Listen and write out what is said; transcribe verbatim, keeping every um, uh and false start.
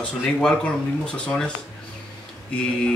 Sazoné igual con los mismos sazones y.